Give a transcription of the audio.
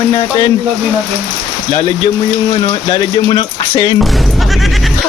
Natin. Gagawin natin? Lalagyan mo yung ano, lalagyan mo ng asin.